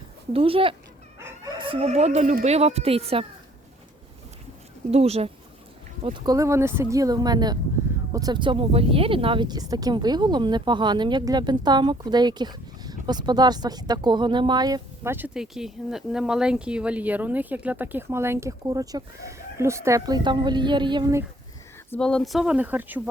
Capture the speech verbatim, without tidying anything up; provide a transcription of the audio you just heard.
Дуже свободолюбива птиця. Дуже. От коли вони сиділи в мене оце в цьому вольєрі, навіть з таким вигулом непоганим, як для бентамок, в деяких господарствах і такого немає. Бачите, який немаленький вольєр у них, як для таких маленьких курочок. Плюс теплий там вольєр є в них. Збалансоване харчування.